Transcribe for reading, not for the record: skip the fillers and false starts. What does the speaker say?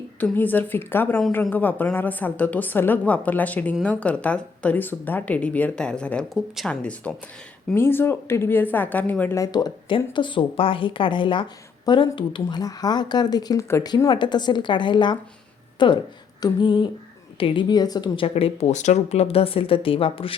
तुम्ही जर फिक्का ब्राऊन रंग वापरणार असाल तर तो सलग वापरला शेडिंग न करता तरीसुद्धा टेडी बिअर तयार झाल्यावर खूप छान दिसतो. मी जो टेडी बिअरचा आकार निवडला आहे तो अत्यंत सोपा आहे काढायला, परंतु तुम्हाला हा आकार देखील कठीण वाटत असेल काढायला तर तुम्ही टेडी बिअरचं तुमच्याकडे पोस्टर उपलब्ध असेल तर ते वापरू शकता.